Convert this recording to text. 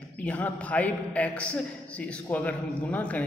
यहाँ 5x से इसको अगर हम गुना करें।